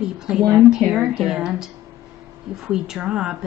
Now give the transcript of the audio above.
Play that One pair character. hand if we draw,